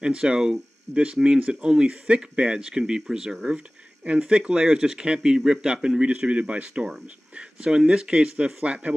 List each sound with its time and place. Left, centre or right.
0.0 s speech: centre
8.6 s speech: right